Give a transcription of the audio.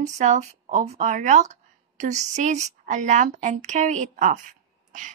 Himself of a rock to seize a lamp and carry it off.